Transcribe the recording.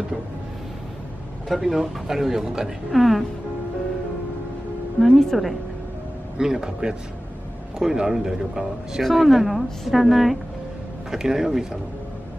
旅のあれを読むかね。うん。何それ。みんな書くやつ。こういうのあるんだよ、旅館は。知らないかい？そうなの？知らない。書きなよ、みさも。